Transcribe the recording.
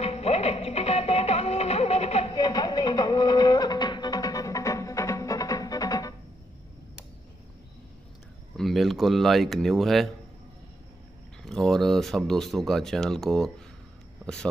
बिल्कुल like new है। और सब दोस्तों का चैनल को।